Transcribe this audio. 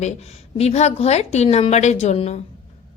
বিভাগ ঘয়ের 3 নম্বরের জন্য।